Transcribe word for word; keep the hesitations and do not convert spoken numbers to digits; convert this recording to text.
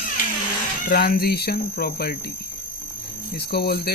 Transition property, इसको बोलते हैं।